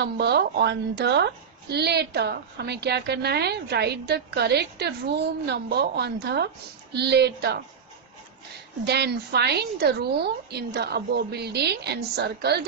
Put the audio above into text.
Number on the letter. हमें क्या करना है? Write the correct room number on the letter. Then find the room in the above building and circle.